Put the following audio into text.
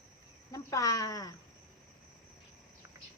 น้ำปลา